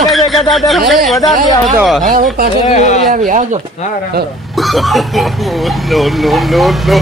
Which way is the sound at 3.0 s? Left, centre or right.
Right.